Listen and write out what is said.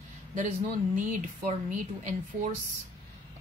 There is no need for me to enforce.